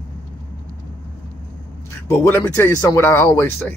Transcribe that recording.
But let me tell you something what I always say.